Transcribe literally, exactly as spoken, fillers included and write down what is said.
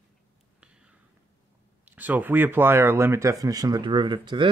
So if we apply our limit definition of the derivative to this,